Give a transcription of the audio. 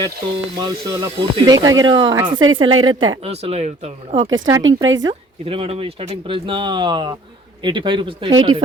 Bat, mouse ಎಲ್ಲ ಪೂರ್ತಿ. ಬೇಕಾಗಿರೋ ಆಕ್ಸೆಸರೀಸ್ ಎಲ್ಲ ಇರುತ್ತೆ. ಎಲ್ಲ ಇರ್ತವೆ madam. Okay, starting price? ಇದ್ರೆ ಮೇಡಮ್, ಸ್ಟಾರ್ಟಿಂಗ್ ಪ್ರೈಸ್ನ ₹85. 85.